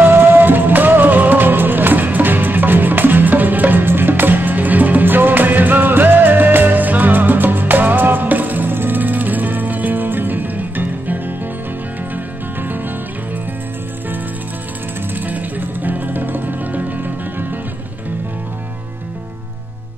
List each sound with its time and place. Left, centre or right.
0.0 s music: right
12.5 s music: right
15.1 s music: right